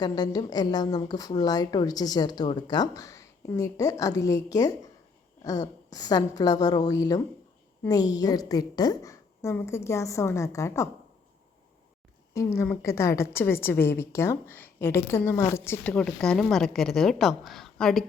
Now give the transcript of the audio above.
കണ്ടൻറ്റും എല്ലാം നമുക്ക് ഫുള്ളായിട്ട് ഒഴിച്ച് ചേർത്ത് കൊടുക്കാം. എന്നിട്ട് അതിലേക്ക് സൺഫ്ലവർ ഓയിലും നെയ്യ് എടുത്തിട്ട് നമുക്ക് ഗ്യാസ് ഓണാക്കാം കേട്ടോ. ഇനി നമുക്കിത് അടച്ച് വെച്ച് വേവിക്കാം. ഇടയ്ക്കൊന്ന് മറിച്ചിട്ട് കൊടുക്കാനും മറക്കരുത് കേട്ടോ. അടി.